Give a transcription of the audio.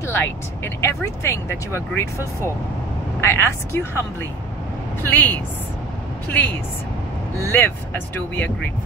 Light in everything that you are grateful for. I ask you humbly, please, please live as though we are grateful.